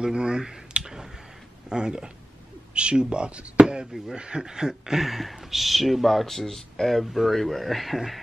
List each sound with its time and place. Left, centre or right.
0.0 s speech: right
0.7 s clicking: centre
1.7 s speech: centre
3.6 s speech: centre
5.0 s speech: centre
7.1 s speech: centre